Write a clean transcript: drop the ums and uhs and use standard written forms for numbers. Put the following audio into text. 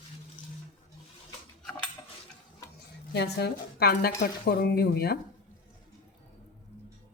हे असं कांदा कट करून घेऊया.